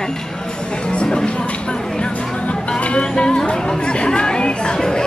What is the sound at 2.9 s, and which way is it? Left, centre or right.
Speech, left.